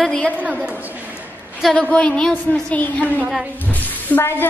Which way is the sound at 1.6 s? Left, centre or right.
Centre.